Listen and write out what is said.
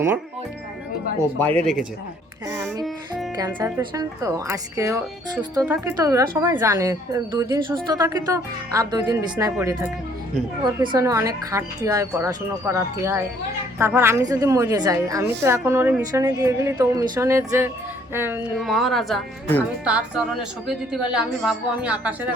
তোমার ও বাইরে রেখেছে। হ্যাঁ, আমি ক্যান্সার পেশেন্ট তো, আজকে সুস্থ থাকি তো ওরা সবাই জানে, 2 দিন সুস্থ থাকি তো আর 2 দিন বিছনায় পড়ে থাকি। ওর পিছনে অনেক খাটতে হয়, পড়াশুনো করাতে হয়। তারপর আমি যদি মরে যাই, আমি তো এখন ওর মিশনে দিয়ে গেলি তো ও মিশনের যে মহারাজা, আমি তার চরণে সঁপে দিতে পারলে আমি ভাববো আমি আকাশের।